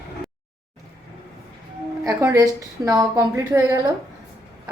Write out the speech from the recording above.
এখন রেস্ট নেওয়া কমপ্লিট হয়ে গেল।